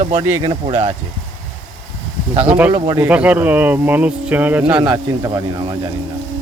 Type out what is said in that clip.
Body এখানে পড়ে আছে। সাকাম বললো বডি। কোথাকার মানুষ চেনা গেছে? না না, চিনতে পারি না, আমরা জানি না।